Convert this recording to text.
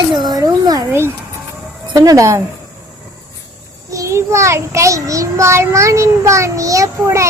ஒரு மழை. சொல்லுடா. இல்வாழ்க்கை இல்வாழ்வான் என்பான் இயற்புடை.